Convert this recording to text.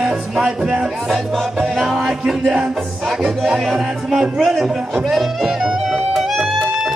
Ants in my pants. Now I can dance. I got ants in my pretty pants.